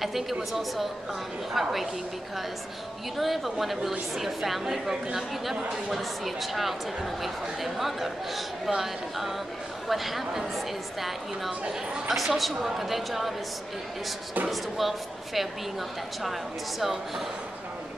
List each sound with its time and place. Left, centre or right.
0.0 s speech: centre
3.2 s a woman's voice: centre
14.5 s speech: centre